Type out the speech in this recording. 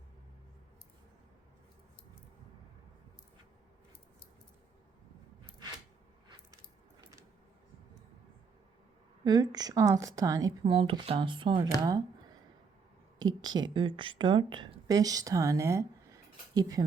3, 6 tane ipim olduktan sonra 2, 3, 4, 5 tane ipim.